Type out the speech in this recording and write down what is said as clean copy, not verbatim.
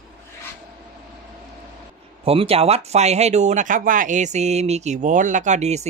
ผมจะวัดไฟให้ดูนะครับว่า AC มีกี่โวลต์แล้วก็ DC